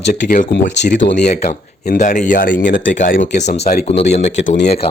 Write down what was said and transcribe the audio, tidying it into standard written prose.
Subject കേൾക്കുമ്പോൾ ചിരി തോന്നിയേക്കാം. എന്താണ് ഇയാൾ ഇങ്ങനത്തെ കാര്യമൊക്കെ സംസാരിക്കുന്നത് എന്നൊക്കെ തോന്നിയേക്കാം.